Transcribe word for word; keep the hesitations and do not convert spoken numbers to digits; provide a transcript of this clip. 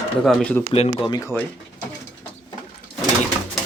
দেখো, আমি শুধু প্লেন গমই খাওয়াই। আমি।